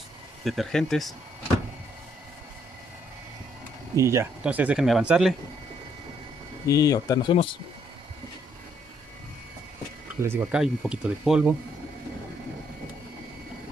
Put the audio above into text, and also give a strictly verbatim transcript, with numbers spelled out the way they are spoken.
Detergentes. Y ya, entonces déjenme avanzarle. Y ahorita nos vemos. Porque les digo, acá hay un poquito de polvo.